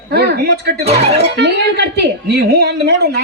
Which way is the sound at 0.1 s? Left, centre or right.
Right.